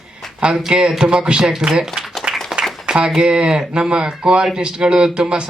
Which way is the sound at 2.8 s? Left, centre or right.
Right.